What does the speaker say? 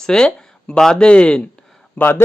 বাদেন।